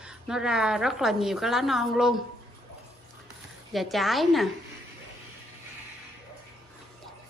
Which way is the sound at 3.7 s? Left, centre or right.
Centre.